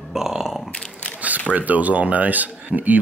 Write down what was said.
Bomb. Spread those all nice and